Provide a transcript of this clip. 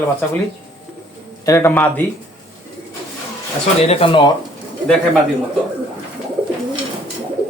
বাচ্চাগুলি। এটা একটা মাদি, সরি এটা একটা নর, দেখায় মাদির মতো।